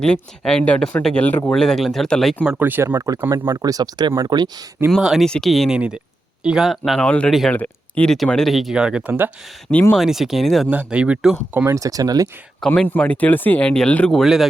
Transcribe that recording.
And ಡೆಫಿನೆಟಾಗಿ ಎಲ್ರಿಗೂ ಒಳ್ಳೇದಾಗಲಿ ಅಂತ ಹೇಳ್ತಾ, ಲೈಕ್ ಮಾಡ್ಕೊಳ್ಳಿ, ಶೇರ್ ಮಾಡ್ಕೊಳ್ಳಿ, ಕಮೆಂಟ್ ಮಾಡ್ಕೊಳ್ಳಿ, ಸಬ್ಸ್ಕ್ರೈಬ್ ಮಾಡ್ಕೊಳ್ಳಿ. ನಿಮ್ಮ ಅನಿಸಿಕೆ ಏನೇನಿದೆ, ಈಗ ನಾನು ಆಲ್ರೆಡಿ ಹೇಳಿದೆ ಈ ರೀತಿ ಮಾಡಿದರೆ ಹೀಗೆ ಆಗುತ್ತಂತ. ನಿಮ್ಮ ಅನಿಸಿಕೆ ಏನಿದೆ ಅದನ್ನ ದಯವಿಟ್ಟು ಕಾಮೆಂಟ್ ಸೆಕ್ಷನಲ್ಲಿ ಕಮೆಂಟ್ ಮಾಡಿ ತಿಳಿಸಿ. ಆ್ಯಂಡ್ ಎಲ್ರಿಗೂ ಒಳ್ಳೇದಾಗಲಿ.